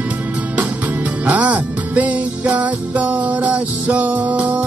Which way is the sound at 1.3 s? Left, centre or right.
Right.